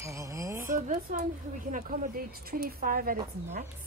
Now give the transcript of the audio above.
So this one, we can accommodate 25 at its max.